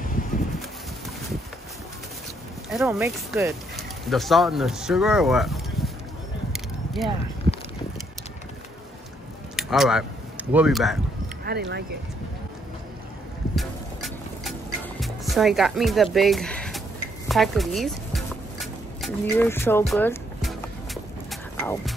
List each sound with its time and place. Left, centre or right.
2.7 s speech: centre
6.5 s single-lens reflex camera: centre
9.6 s speech: centre
11.4 s speech: right
13.6 s music: centre
15.0 s speech: centre
17.3 s a sound: centre